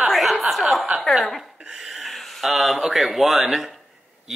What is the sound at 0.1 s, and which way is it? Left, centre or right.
Chuckle, centre.